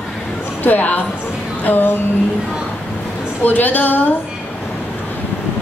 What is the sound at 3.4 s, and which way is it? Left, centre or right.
Speech, left.